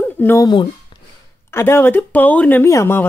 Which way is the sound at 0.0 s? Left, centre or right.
Left.